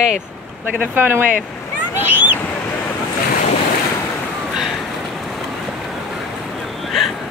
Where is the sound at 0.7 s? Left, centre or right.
Right.